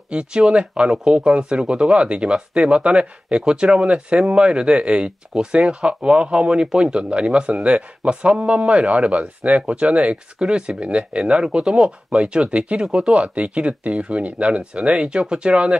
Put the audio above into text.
一応ね、交換することができます。で、またね、こちらもね、1000マイルで、5000ワンハーモニーポイントになりますんで、まあ、3万マイルあればですね、こちらね、exclusive にね、なることも、まあ、一応できることはできるっていう風になるんですよね。一応こちらはね、